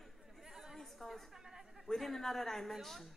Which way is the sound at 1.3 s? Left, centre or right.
Centre.